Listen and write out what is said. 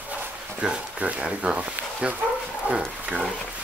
Good, good. Atta girl. Heel. Good, good.